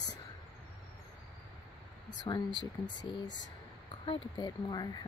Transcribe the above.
This one, as you can see, is quite a bit more